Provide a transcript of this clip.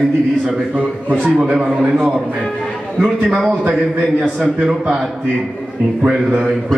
In divisa, perché così volevano le norme. L'ultima volta che venni a San Piero Patti, in quel